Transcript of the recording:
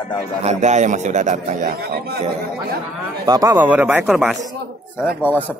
Ada yang masih udah datang ya. Oke. Bapak bawa berapa ekor, Mas? Saya bawa.